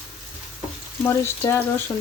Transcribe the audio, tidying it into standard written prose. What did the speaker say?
মরিচটা রসুন।